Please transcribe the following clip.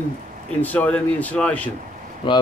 Inside any insulation.